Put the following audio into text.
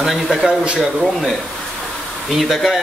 Она не такая уж и огромная, и не такая.